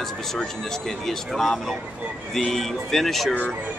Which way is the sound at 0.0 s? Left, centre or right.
Centre.